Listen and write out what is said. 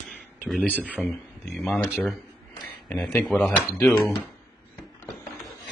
To release it from the monitor. And I think what I'll have to do